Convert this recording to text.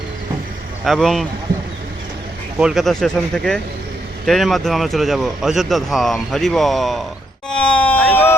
এবং কলকাতা স্টেশন থেকে ট্রেনের মাধ্যমে আমরা চলে যাব অযোধ্যা ধাম। হরিবল।